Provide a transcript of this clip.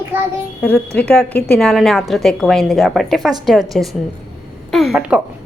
రుత్వికకి తినాలనే ఆతృత ఎక్కువైంది కాబట్టి ఫస్టే వచ్చేసింది. పట్టుకో.